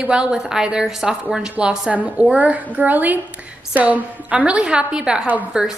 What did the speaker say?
Well with either Soft Orange Blossom or Girlee. So I'm really happy about how